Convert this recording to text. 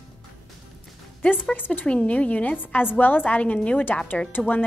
This works between new units as well as adding a new adapter to one that